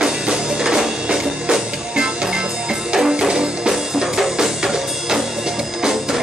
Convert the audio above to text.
(no speech)